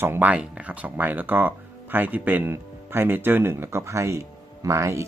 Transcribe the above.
2 ใบนะครับ2ใบแล้วก็ไพ่ที่เป็นไพ่ major 1แล้วก็ไพ่ไม้อีก